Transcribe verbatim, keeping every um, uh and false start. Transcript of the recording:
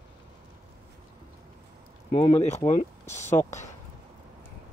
المهم الاخوان السوق.